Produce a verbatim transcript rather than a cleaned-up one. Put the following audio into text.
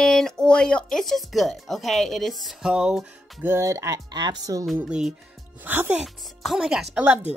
Oil. It's just good, okay? It is so good. I absolutely love it. Oh my gosh, I love Dew.